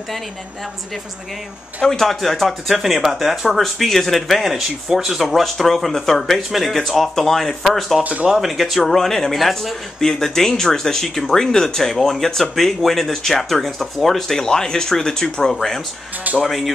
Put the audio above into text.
Inning, and that was the difference in the game. And I talked to Tiffany about that. That's where her speed is an advantage. She forces a rush throw from the third baseman. Sure. It gets off the line at first, off the glove, and it gets your run in. I mean, that's the dangers that she can bring to the table and gets a big win in this chapter against the Florida State. A lot of history of the two programs. Right. So, I mean, you